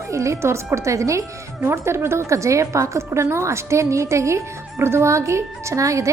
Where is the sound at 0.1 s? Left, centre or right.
Right.